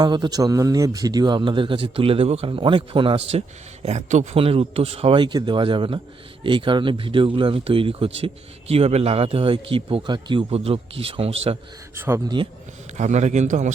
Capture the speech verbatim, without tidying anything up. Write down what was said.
ক্রমাগত চন্দন নিয়ে ভিডিও আপনাদের কাছে তুলে দেবো, কারণ অনেক ফোন আসছে, এত ফোনের উত্তর সবাইকে দেওয়া যাবে না। এই কারণে ভিডিওগুলো আমি তৈরি করছি, কিভাবে লাগাতে হয়, কি পোকা, কি উপদ্রব, কি সমস্যা, সব নিয়ে। আপনারা কিন্তু আমার।